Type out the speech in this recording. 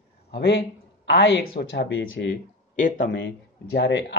હવે આ એક્સ ઓછા બે છે એ તમે જ્યારે